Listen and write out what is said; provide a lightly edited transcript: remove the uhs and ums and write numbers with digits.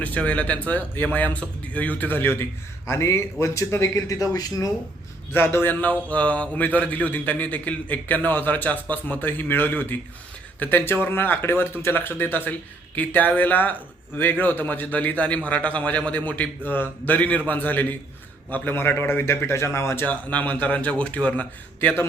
19च्या वेळेला त्यांचं MIM युती झाली होती आणि वंचितनं देखील तिथं विष्णू जाधव यांना उमेदवारी दिली होती आणि त्यांनी देखील 91,000च्या आसपास मतं ही मिळवली होती. तर त्यांच्यावरनं आकडेवारी तुमच्या लक्षात येत असेल की त्यावेळेला वेगळं होतं, म्हणजे दलित आणि मराठा समाजामध्ये मोठी दरी निर्माण झालेली आपल्या मराठवाडा विद्यापीठाच्या नावाच्या नामांतरांच्या गोष्टीवरनं. ती आता.